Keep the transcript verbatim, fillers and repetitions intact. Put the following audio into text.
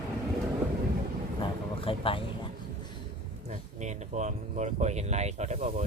ข้อยก็บ่เคยไปนะ นะแม่นเพราะว่ามันบ่ค่อยเห็นลายเขาได้บ่บ่.